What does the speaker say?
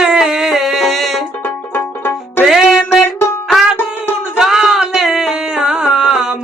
প্রেমের আগুন জ্বলে।